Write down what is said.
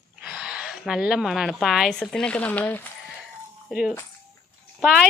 നല്ല മണമാണ്. പായസത്തിനൊക്കെ നമ്മൾ ഒരു പായസം.